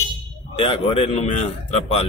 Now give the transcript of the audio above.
Até agora ele não me atrapalhou.